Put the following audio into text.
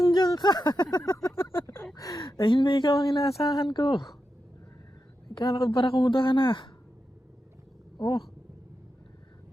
Andiyan ka. Ay, hindi ikaw ang inaasahan ko. Akala ko barakuda ka na. Oh.